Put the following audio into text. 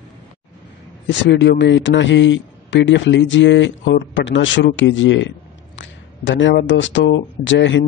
इस वीडियो में इतना ही। PDF लीजिए और पढ़ना शुरू कीजिए। धन्यवाद दोस्तों, जय हिंद।